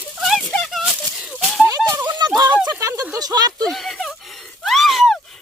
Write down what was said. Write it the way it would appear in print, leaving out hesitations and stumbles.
এই তোর উন্না ধরছে টান তো সর তুই।